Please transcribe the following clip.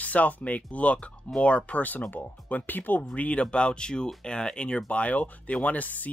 Self make look more personable. When people read about you in your bio, they want to see